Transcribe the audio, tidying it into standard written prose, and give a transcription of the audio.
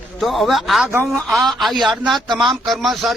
તો હવે આ ઘઉં આ યાર્ડના તમામ કર્મચારી.